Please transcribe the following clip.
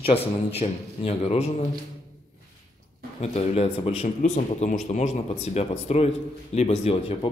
Сейчас она ничем не огорожена. Это является большим плюсом, потому что можно под себя подстроить, либо сделать ее.